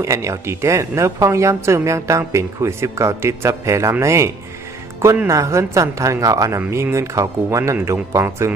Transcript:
NLD တႄႉ ၼႂ်းၽွင်းယၢမ်းၸိူဝ်ႉမႅင်းတၢင်းပဵၼ်ၶူဝ်ႇဝိတ်ႉ 19 တိတ်းၸပ်းၽႄႈလၢမ်းၼႆႉ ၵူၼ်းၼႃႈႁိူၼ်းၸၼ်ႉထၢၼ်ႈငဝ်ႈ ဢၼ်ဢမ်ႇမီးငိုၼ်းၶဝ်ၵူႈဝၼ်းၼၼ်ႉ လူင်ပွင်ၸိုင်ႈ